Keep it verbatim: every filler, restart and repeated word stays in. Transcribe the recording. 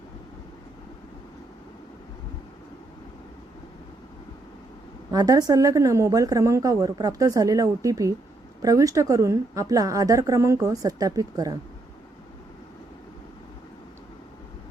आधार संलग्न मोबाईल क्रमांकावर प्राप्त झालेला O T P प्रविष्ट करून आपला आधार क्रमांक सत्यापित करा.